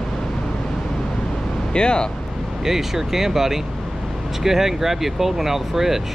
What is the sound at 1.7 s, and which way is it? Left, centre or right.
Speech, left.